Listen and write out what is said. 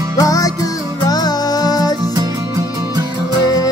Like a rushing wind.